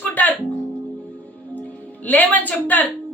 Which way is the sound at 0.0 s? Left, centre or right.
Left.